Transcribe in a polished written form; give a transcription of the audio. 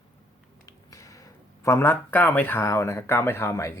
ความรัก9ไม้เท้านะครับ9ไม้เท้าหมาย